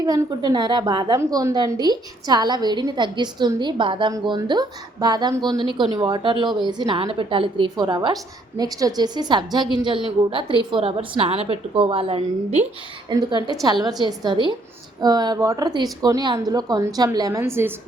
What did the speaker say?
అనుకుంటున్నారా? బాదం గోందండి. చాలా వేడిని తగ్గిస్తుంది బాదం గోందు. బాదం గోందుని కొన్ని వాటర్లో వేసి నానబెట్టాలి 3-4 అవర్స్. నెక్స్ట్ వచ్చేసి సబ్జా గింజల్ని కూడా 3-4 అవర్స్ నానబెట్టుకోవాలండి, ఎందుకంటే చలవ చేస్తుంది. వాటర్ తీసుకొని అందులో కొంచెం లెమన్స్.